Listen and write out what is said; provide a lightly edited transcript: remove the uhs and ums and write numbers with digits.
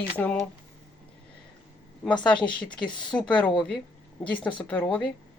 Різному. Масажні щітки суперові, дійсно суперові.